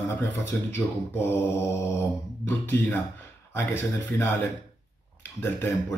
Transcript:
Una prima frazione di gioco un po' bruttina, anche se nel finale del tempo.